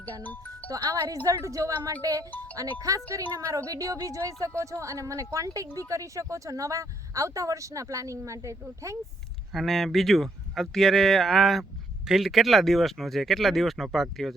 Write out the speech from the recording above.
વીઘાનું. તો આવા રિઝલ્ટ જોવા માટે અને ખાસ કરીને મારો વિડીયો બી જોઈ શકો છો અને મને કોન્ટેક્ટ બી કરી શકો છો નવા આવતા વર્ષના પ્લાનિંગ માટે. તો thanks. અને બીજું, અત્યારે આ ફિલ્ડ કેટલા દિવસનો છે? કેટલા દિવસનો પાક થયો છે?